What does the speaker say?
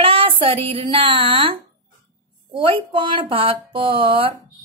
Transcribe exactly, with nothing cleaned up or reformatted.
આપણા શરીરના કોઈ પણ ભાગ પર.